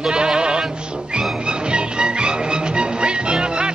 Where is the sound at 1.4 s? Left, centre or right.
Right.